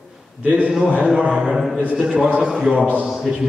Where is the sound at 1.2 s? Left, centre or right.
Centre.